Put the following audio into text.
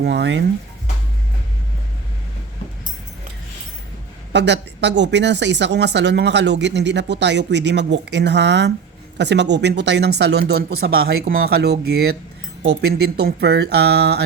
Wine. Pag open na sa isa ko nga salon, mga kalugit, hindi na po tayo pwede mag-walk-in ha. Kasi mag-open po tayo ng salon doon po sa bahay ko, mga kalugit. Open din tong.